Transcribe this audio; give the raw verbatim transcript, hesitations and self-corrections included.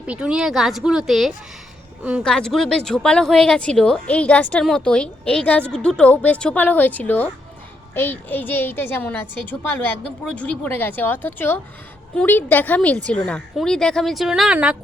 Petunia গাছগুলোতে গাছগুলো বেশ ঝোপালো হয়ে গেছিলো, এই গাছটার মতোই এই গাছ দুটো বেশ ঝোপালো হয়েছিল। এই এই যে এইটা যেমন আছে ঝোপালো, একদম পুরো ঝুড়ি ভরে গেছে, অথচ কুঁড়ির দেখা মিলছিল না, কুঁড়ি দেখা মিলছিল না, না।